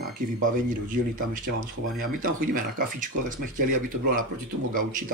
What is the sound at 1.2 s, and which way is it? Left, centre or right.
Speech, right.